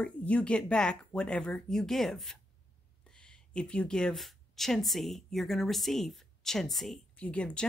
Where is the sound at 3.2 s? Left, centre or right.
Left.